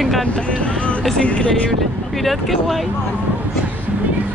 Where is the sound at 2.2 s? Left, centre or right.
Centre.